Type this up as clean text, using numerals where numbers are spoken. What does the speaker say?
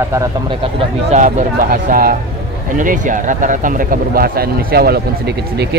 Rata-rata mereka sudah bisa berbahasa Indonesia. Rata-rata mereka berbahasa Indonesia walaupun sedikit-sedikit.